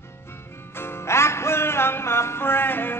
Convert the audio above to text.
Aqualung, my friend.